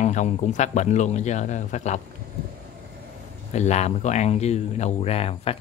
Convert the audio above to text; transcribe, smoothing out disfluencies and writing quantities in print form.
Ăn không cũng phát bệnh luôn chứ đó, phát lộc. Phải làm mới có ăn chứ đâu ra phát.